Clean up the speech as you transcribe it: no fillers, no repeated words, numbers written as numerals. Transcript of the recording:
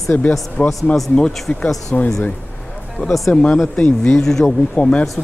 Receber as próximas notificações aí. Toda semana tem vídeo de algum comércio.